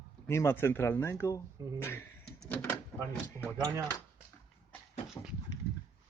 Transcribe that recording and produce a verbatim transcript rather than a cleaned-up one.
Nie ma centralnego. Ani wspomagania.